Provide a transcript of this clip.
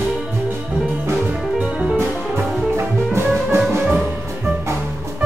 (no speech)